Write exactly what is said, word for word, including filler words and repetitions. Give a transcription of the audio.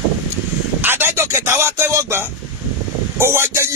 Adájọ́ kẹta wá tẹ́wọ́ gbà, ó wá jẹ́.